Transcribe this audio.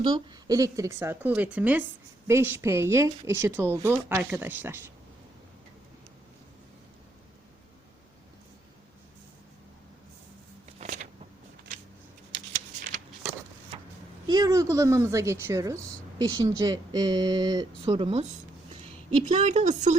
Elektriksel kuvvetimiz 5P'ye eşit oldu arkadaşlar. Diğer uygulamamıza geçiyoruz. 5. Sorumuz. İplerde asılı